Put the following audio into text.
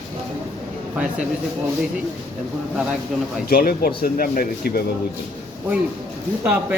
Fire সার্ভিসে call দিয়েছি, এরপরে তারা একজনে পাইছে। জলে পড়ছেন যে আপনাকে কিভাবে বুঝছেন? ওই জুতা।